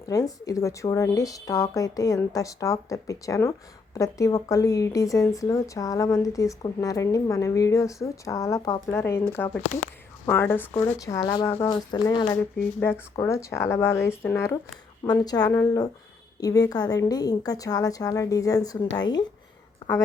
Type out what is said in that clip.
Friends, ఇదిగో చూడండి, stock అయితే ఎంత స్టాక్ తెప్పించానో. ప్రతి ఒక్కళ్ళు ఈ డిజైన్స్లో చాలామంది తీసుకుంటున్నారండి. మన వీడియోస్ చాలా పాపులర్ అయింది కాబట్టి ఆర్డర్స్ కూడా చాలా బాగా వస్తున్నాయి. అలాగే ఫీడ్బ్యాక్స్ కూడా చాలా బాగా ఇస్తున్నారు. మన ఛానల్లో ఇవే కాదండి, ఇంకా చాలా చాలా డిజైన్స్ ఉంటాయి.